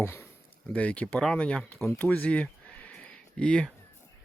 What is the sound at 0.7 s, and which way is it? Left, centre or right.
Speech, centre.